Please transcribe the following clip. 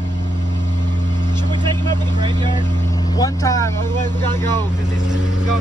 Should we take him up to the graveyard? One time, otherwise we gotta go because he's going.